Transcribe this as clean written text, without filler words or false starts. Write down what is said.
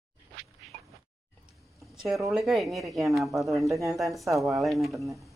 ചെറുള്ളി കഴിഞ്ഞിരിക്കുകയാണ്. അപ്പോൾ അതുകൊണ്ട് ഞാൻ തന്നെ സവാളയാണ് ഇടുന്നത്.